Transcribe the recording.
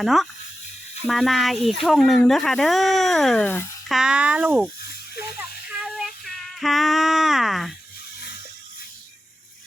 เนาะ มานาอีกท่งหนึ่งเด้อค่ะเด้อค่ะลูก มีกับข้าวด้วยค่ะ ค่ะ